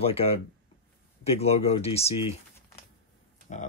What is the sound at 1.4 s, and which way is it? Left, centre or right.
Speech, left.